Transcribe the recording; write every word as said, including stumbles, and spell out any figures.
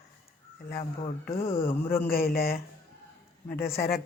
எல்லாம் போட்டு முருங்கையில் மற்ற சரக்கு.